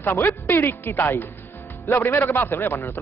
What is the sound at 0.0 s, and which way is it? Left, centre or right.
Speech, left.